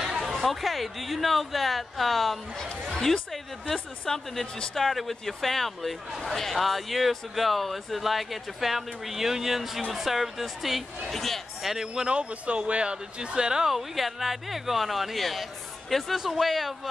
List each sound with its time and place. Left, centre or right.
0.2 s speech: centre
4.7 s speech: centre
11.7 s speech: centre
12.1 s speech: right
13.7 s speech: centre